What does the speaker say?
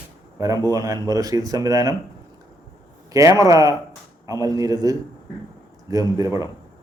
വരാൻ പോവുകയാണ്. അൻവർ റഷീദ് സംവിധാനം, ക്യാമറ അമൽ നീരദ്. ഗംഭീര പടം.